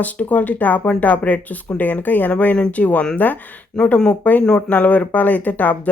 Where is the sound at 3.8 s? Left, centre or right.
Centre.